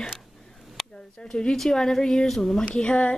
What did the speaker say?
Got this R2-D2 I never used with a monkey hat.